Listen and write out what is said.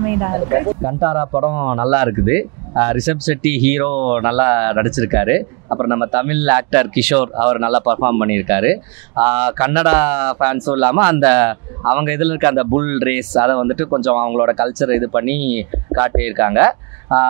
இதாக இருக்குது. கண்டாரா படம் நல்லா இருக்குது. ரிஷப் செட்டி ஹீரோ நல்லா நடிச்சிருக்காரு. அப்புறம் நம்ம தமிழ் ஆக்டர் கிஷோர் அவர் நல்லா பர்ஃபார்ம் பண்ணியிருக்காரு. கன்னடா ஃபேன்ஸும் இல்லாமல் அந்த அவங்க இதில் இருக்க அந்த புல் ரேஸ் அதை வந்துட்டு கொஞ்சம் அவங்களோட கல்ச்சர் இது பண்ணி காட்டியிருக்காங்க.